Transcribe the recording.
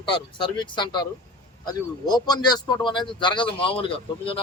అంటారు, సర్వీక్స్ అంటారు. అది ఓపెన్ చేసుకోవడం అనేది జరగదు మామూలుగా. 9.